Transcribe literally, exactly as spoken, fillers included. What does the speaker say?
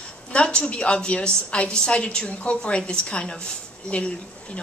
Not to be obvious, I decided to incorporate this kind of little, you know,